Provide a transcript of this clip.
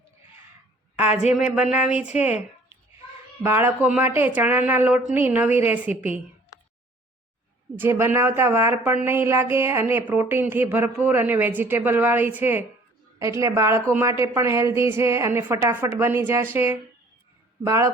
આજે મેં બનાવી છે બાળકો માટે ચણાના લોટની નવી રેસીપી, જે બનાવતા વાર પણ નહીં લાગે અને પ્રોટીનથી ભરપૂર અને વેજીટેબલવાળી છે, એટલે બાળકો માટે પણ હેલ્ધી છે અને ફટાફટ બની જશે. બાળકો.